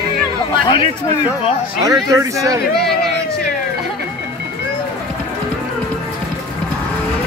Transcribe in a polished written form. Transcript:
120 bucks. 137.